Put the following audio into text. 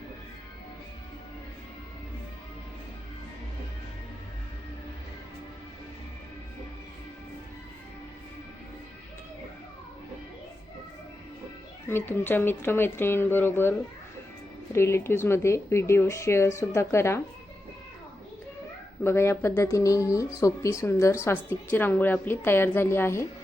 मी तुमच्या मित्रमैत्रिणींबरोबर रिलेटिव्जमध्ये व्हिडिओ शेअरसुद्धा करा. बघा, या पद्धतीने ही सोपी सुंदर स्वास्तिकची रांगोळी आपली तयार झाली आहे.